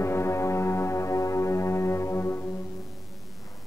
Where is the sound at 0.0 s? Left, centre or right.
Left.